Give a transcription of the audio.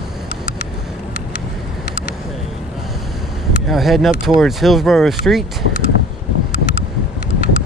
Now heading up towards Hillsborough Street.